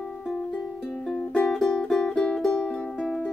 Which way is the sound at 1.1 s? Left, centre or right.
Left.